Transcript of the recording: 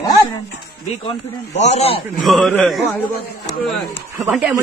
Be confident.